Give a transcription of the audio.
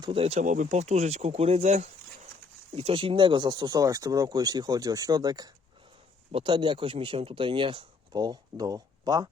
Tutaj trzeba by powtórzyć kukurydzę i coś innego zastosować w tym roku, jeśli chodzi o środek, bo ten jakoś mi się tutaj nie podoba.